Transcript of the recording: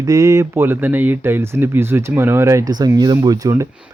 ഇതേപോലെ തന്നെ ഈ ടൈൽസിന്റെ പീസ് വെച്ച് മനോഹരമായിട്ട് സംഗീതം പോയിച്ചുകൊണ്ട്.